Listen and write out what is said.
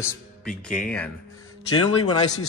Began. Generally, when I see